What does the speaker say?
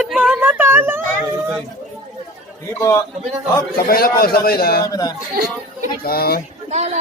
Mama Tala! Sige po. Sabay na po, sabay na. Camera.